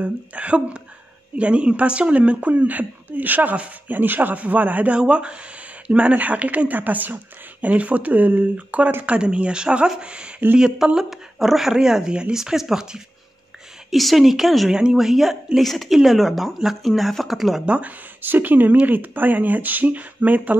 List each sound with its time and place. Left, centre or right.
0.0 s a woman's voice: right
4.9 s a woman's voice: right
8.5 s a woman's voice: right
11.0 s speech: centre
13.8 s speech: centre
14.7 s speech: centre
17.6 s a woman's voice: right
18.2 s speech: right